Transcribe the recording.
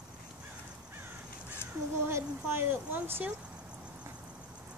We'll go ahead and fire it once here.